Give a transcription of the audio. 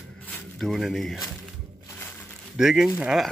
Doing any digging.